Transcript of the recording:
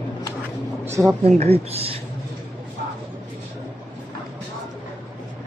Sarap ng grapes.